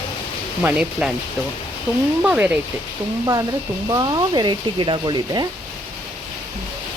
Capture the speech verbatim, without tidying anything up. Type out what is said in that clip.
ಮನಿ plant, ತುಂಬ variety, ತುಂಬ ಅಂದರೆ ತುಂಬ ವೆರೈಟಿ ಗಿಡಗಳಿದೆ.